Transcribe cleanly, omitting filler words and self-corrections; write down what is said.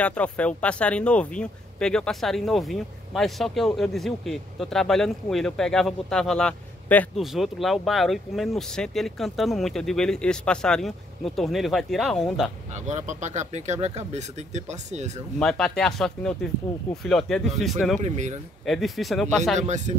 Troféu, o passarinho novinho, peguei o passarinho novinho, mas só que eu dizia o quê? Tô trabalhando com ele, eu pegava, botava lá perto dos outros, lá o barulho comendo no centro e ele cantando muito. Eu digo, esse passarinho no torneio ele vai tirar onda. Agora pra capim quebra a cabeça, tem que ter paciência. Não? Mas pra ter a sorte que eu tive com o filhote é difícil, né não? Primeira, né? É difícil, não, o passarinho. Mais.